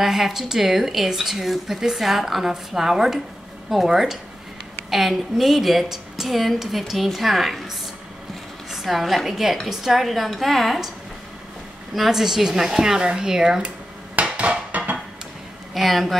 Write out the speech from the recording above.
What I have to do is to put this out on a floured board and knead it 10 to 15 times. So let me get you started on that. And I'll just use my counter here. And I'm going